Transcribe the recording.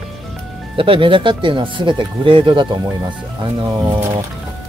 やっぱりメダカっていうのは全てグレードだと思います。